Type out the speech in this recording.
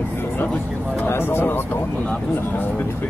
Da ist das so ein Automat.